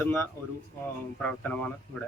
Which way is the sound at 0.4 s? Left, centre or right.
Centre.